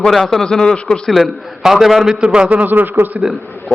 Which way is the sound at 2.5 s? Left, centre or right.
Right.